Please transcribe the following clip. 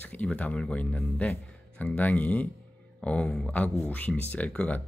입을 다물고 있는데 상당히 아구 힘이 셀 것 같아요.